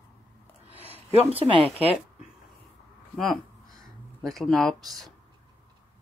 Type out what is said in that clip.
If you want me to make it, well, little knobs.